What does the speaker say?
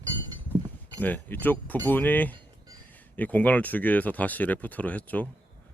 네, 이쪽 부분이 이 공간을 주기 위해서 다시 래프터로 했죠.